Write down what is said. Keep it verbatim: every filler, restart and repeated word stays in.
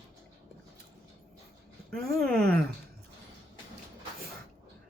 Mm.